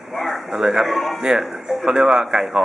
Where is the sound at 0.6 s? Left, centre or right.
Centre.